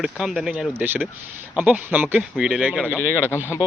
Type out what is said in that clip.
എടുക്കാൻ തന്നെ ഞാൻ ഉദ്ദേശിച്ചത്. അപ്പോൾ നമുക്ക് വീഡിയോയിലേക്ക് കടക്കാം. അപ്പോൾ